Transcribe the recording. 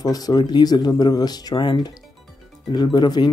So it leaves a little bit of a strand, a little bit of